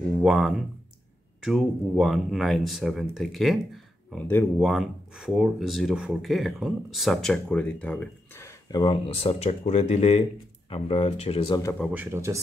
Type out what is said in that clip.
12197 থেকে আমাদের 1404কে এখন সাবট্র্যাক্ট করে দিতে হবে এবং সাবট্র্যাক্ট করে দিলে আমরা যে রেজাল্টটা পাবো সেটা হচ্ছে।